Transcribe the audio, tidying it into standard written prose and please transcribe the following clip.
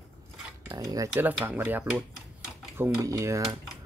Đấy, gạch rất là phẳng và đẹp luôn, không bị.